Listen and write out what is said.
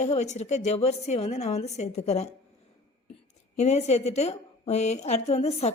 வேக வச்சுருக்க ஜவ்வரிசியை வந்து நான் வந்து சேர்த்துக்கிறேன். இதையும் சேர்த்துட்டு அடுத்து வந்து.